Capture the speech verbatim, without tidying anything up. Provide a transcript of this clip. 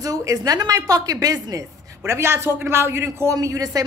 Do is none of my fucking business. Whatever y'all talking about, you didn't call me, you didn't say.